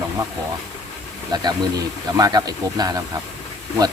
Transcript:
น้องมาขอ แล้วก็มื้อนี้ก็มากับไอ้กบหน้านะครับงวด